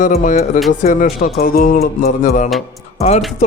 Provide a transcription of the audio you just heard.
രഹസ്യാന്വേഷണ കൗതുകങ്ങളും നിറഞ്ഞതാണ്.